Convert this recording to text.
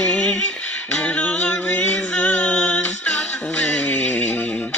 And all our reasons start to fade.